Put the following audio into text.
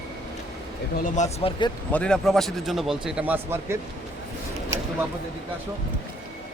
এটা হলো মাছ market, Medina প্রবাসীদের জন্য বলছে এটা মাছ মার্কেট। একটু মাহফুজ এদিকে আসো।